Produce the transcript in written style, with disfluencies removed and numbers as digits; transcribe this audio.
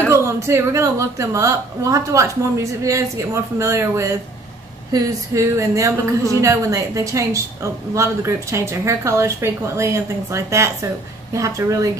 Google them too. We're gonna look them up. We'll have to watch more music videos to get more familiar with who's who and them, because you know when they change, a lot of the groups change their hair colors frequently and things like that. So you have to really.